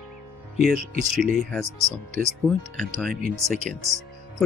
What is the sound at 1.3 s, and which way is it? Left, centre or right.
Speech, centre.